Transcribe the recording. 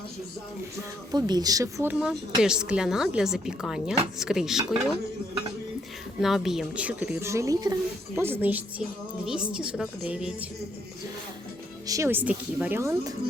Побільше форма, теж скляна для запікання з кришкою. На об'єм 4 вже літра по знижці 249. Ще ось такий варіант.